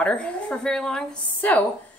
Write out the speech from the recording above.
Water for very long. So